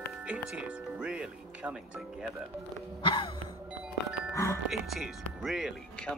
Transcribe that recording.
It is really coming together. It is really coming.